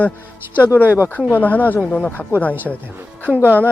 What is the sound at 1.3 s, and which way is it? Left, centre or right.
Speech, left.